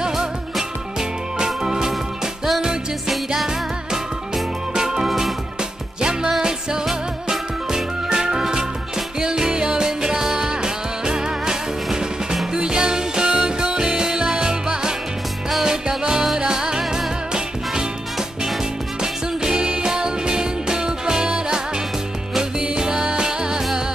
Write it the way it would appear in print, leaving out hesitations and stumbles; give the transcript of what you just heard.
La noche se irá, llama al sol y el día vendrá. Tu llanto con el alba acabará. Sonríe al viento para olvidar.